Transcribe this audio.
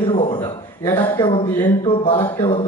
ಇರುವ ಮಗ. ಎಡಕ್ಕೆ ಒಂದು 8, ಬಲಕ್ಕೆ ಒಂದು.